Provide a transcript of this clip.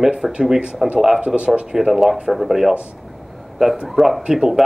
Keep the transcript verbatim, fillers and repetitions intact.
For two weeks until after the source tree had unlocked for everybody else. That brought people back.